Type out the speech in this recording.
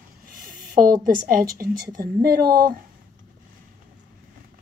Fold this edge into the middle.